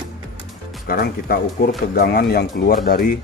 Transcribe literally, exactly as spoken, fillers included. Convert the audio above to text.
Sekarang kita ukur tegangan yang keluar dari.